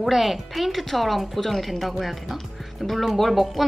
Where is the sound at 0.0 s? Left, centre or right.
Centre.